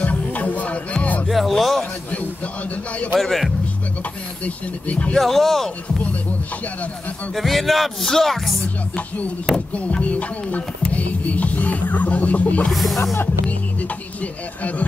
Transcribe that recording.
Yeah, hello? Wait a minute. Yeah, hello? Yeah, Vietnam sucks!